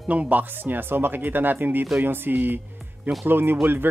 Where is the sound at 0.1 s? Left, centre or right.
Right.